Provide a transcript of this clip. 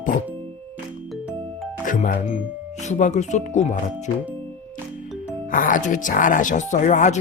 벅. 그만 수박을 쏟고 말았죠. 아주 잘하셨어요. 아주.